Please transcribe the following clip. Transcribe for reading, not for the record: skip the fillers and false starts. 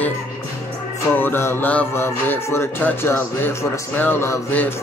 For the love of it, for the touch of it, for the smell of it.